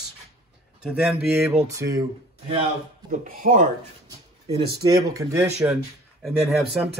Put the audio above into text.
To then be able to have the part in a stable condition and then have some